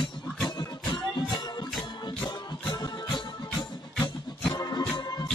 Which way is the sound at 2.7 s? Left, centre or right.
Left.